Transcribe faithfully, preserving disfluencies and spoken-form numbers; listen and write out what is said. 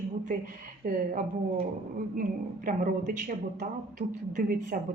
Бути е, або, ну, прям родичі, або тат, тут дивиться або.